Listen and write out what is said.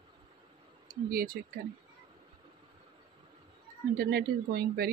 ये चेक करें, internet is going very.